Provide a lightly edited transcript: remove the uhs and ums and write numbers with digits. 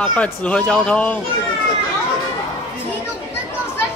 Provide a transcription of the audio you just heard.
快指挥交通！